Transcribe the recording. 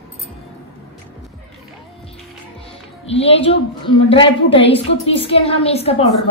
ये जो dry fruit है इसको पीस के हम इसका पाउडर।